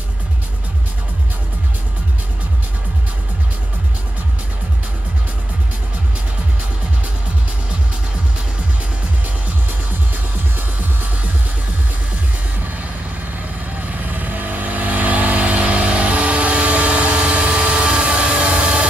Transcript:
(no speech)